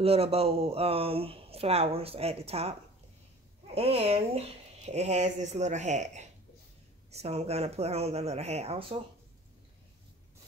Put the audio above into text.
Little bowl flowers at the top. And it has this little hat. So I'm gonna put on the little hat also.